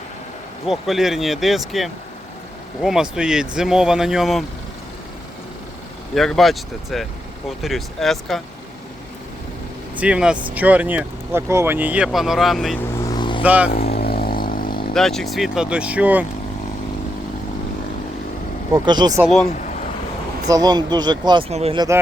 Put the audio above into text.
Двохколірні диски. Гума стоїть зимова на ньому. Як бачите, це, повторюсь, еска. Ці в нас чорні лаковані, є панорамний дах, датчик світла дощу. Покажу салон. Салон дуже класно виглядає.